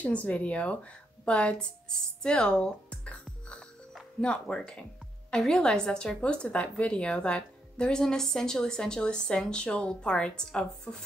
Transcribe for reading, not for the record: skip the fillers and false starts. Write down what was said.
Video, but still not working. I realized after I posted that video that there is an essential, essential, essential part of